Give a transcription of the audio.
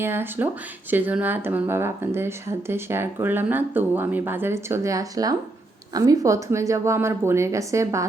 আসলো, সেজন্য আর তেমনভাবে আপনাদের সাথে শেয়ার করলাম না। তো আমি বাজারে চলে আসলাম। আমি প্রথমে যাব আমার বোনের কাছে।